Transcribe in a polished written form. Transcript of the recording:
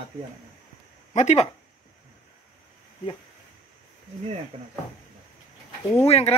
Mati anaknya. Mati, Pak? Iya. Ini yang kena. Oh, yang kena.